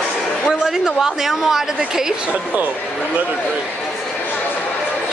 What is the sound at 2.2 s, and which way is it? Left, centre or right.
Speech, right.